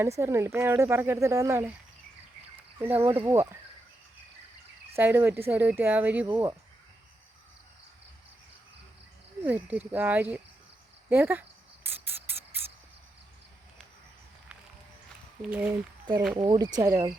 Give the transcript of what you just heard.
അനുസരണയില്ല. ഇപ്പം ഞാൻ അവിടെ പറക്കെടുത്തിട്ട് വന്നാണ്. പിന്നെ അങ്ങോട്ട് പോവാ. സൈഡ് പറ്റി സൈഡ് പറ്റി ആ വഴി പോവാ. വലിയൊരു കാര്യം നേർക്കാ. പിന്നെ എത്ര ഓടിച്ചാലോ.